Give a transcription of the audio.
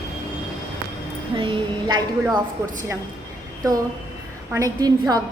এই লাইটগুলো অফ করছিলাম। তো অনেক দিন ভ্লগ।